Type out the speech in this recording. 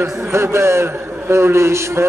Huber, Uliś,